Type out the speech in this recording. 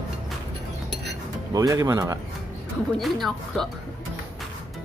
Baunya gimana, Kak? Baunya nyokok.